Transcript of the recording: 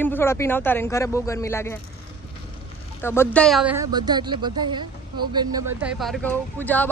લીંબુ સોડા પીને આવતા રહીને ઘરે બહુ ગરમી લાગે. તો બધાય આવે હે, બધા એટલે બધાય હે, હવ બેન ને બધાય, ભાર્ગવ, પૂજા.